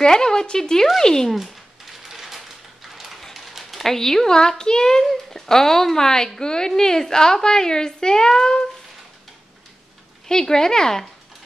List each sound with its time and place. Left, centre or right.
0.0 s speech: centre
1.3 s a sound: centre
3.3 s speech: centre
10.2 s speech: centre